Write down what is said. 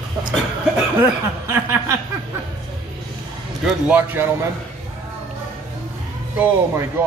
Good luck, gentlemen. Oh my God.